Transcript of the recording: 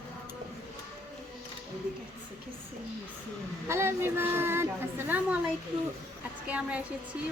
Hello everyone, আসসালামু আলাইকুম। আজকে আমরা এসেছি।